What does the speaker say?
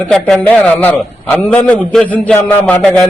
కట్టండి అని అన్నారు. అందరినీ ఉద్దేశించి అన్న మాట కానీ.